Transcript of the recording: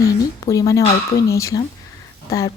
নিইনি, পরিমাণে অল্পই নিয়েছিলাম। তার।